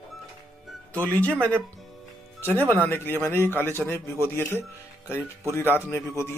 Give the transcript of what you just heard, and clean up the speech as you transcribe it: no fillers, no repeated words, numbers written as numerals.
तो लीजिए, मैंने चने बनाने के लिए मैंने ये काले चने भिगो दिए थे, करीब पूरी रात में भिगो दिए।